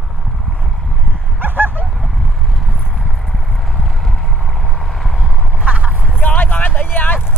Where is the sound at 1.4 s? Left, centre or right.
Right.